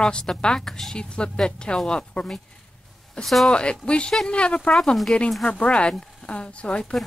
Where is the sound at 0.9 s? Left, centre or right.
Centre.